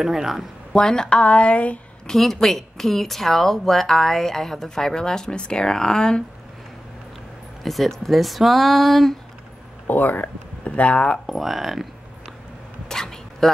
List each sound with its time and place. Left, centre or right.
0.0 s speech: centre
0.7 s speech: centre
1.2 s speech: left
2.0 s speech: centre
7.6 s speech: centre
9.8 s speech: left
11.2 s speech: centre
12.8 s a sound: centre